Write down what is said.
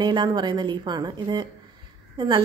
ഇല എന്ന് പറയുന്ന ലീഫാണ്. ഇത് നല്ല.